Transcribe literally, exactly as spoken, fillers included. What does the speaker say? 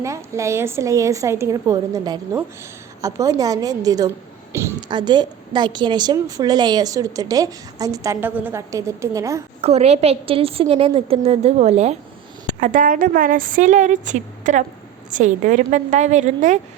Layers ലെയേഴ്സായിട്ട് ഇങ്ങനെ പോരുന്നുണ്ടായിരുന്നു. അപ്പോൾ ഞാൻ എന്ത് ചെയ്തു, അത് ഇതാക്കിയതിന് ശേഷം ഫുള്ള് ലെയേഴ്സ് എടുത്തിട്ട് അതിന്റെ തണ്ടൊക്കെ ഒന്ന് കട്ട് ചെയ്തിട്ട് ഇങ്ങനെ കുറേ പെറ്റൽസ് ഇങ്ങനെ നിൽക്കുന്നത് പോലെ, അതാണ് മനസ്സിലൊരു ചിത്രം. ചെയ്ത് വരുമ്പോൾ എന്താ വരുന്നത്.